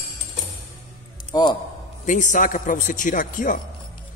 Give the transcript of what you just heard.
Ó, tem saca pra você tirar aqui, ó.